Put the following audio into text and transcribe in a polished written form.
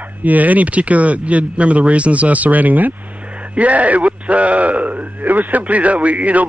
Yeah, any particular, you remember the reasons surrounding that? Yeah, it was simply that we, you know,